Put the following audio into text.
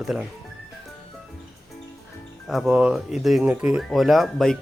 ാണ്. അപ്പോൾ ഇത് നിങ്ങൾക്ക് ഒല ബൈക്ക്.